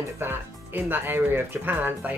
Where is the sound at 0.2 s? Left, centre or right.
Right.